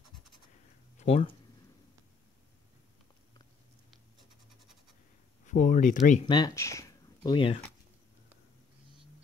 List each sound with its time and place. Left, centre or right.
0.9 s speech: left
5.5 s speech: left